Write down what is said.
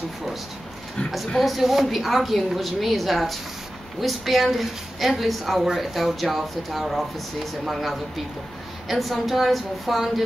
First. I suppose you won't be arguing with me that we spend endless hours at our jobs, at our offices, among other people, and sometimes we find